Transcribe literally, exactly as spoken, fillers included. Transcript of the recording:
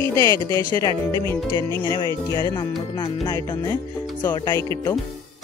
ഇത് ഏകദേശം രണ്ട് മിനിറ്റ് തന്നെ ഇങ്ങനെ വഴറ്റിയാൽ നമുക്ക് നന്നായിട്ടൊന്ന് സോട്ടായി കിട്ടും.